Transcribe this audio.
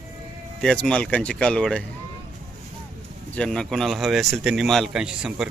त्याच मालकांची कालवड आहे. ज्यांना कोणाला हवे असेल त्यांनी मालकांशी संपर्क.